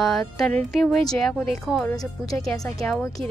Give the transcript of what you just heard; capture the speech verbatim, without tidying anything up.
तैरते हुए जया को देखा और उनसे पूछा कि ऐसा क्या हुआ कि।